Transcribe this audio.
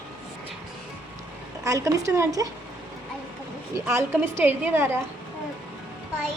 Alchemist എന്ന് കാണിച്ചേ. ഈ ആൽക്കമിസ്റ്റ് എഴുതിയതാരാ?